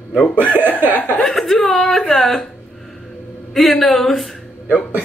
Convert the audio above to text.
Nope. Do it one more time. Your nose. Nope.